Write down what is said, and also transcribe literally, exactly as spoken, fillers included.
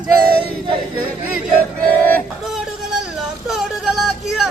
Jai Jai Jai B J P. റോഡുകളെല്ലാം തോടുകളാക്കിയ.